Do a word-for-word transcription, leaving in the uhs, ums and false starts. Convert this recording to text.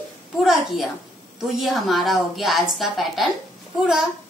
पूरा किया। तो ये हमारा हो गया आज का पैटर्न पूरा।